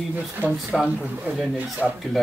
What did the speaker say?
Sinus konstant und ln x abgeleitet.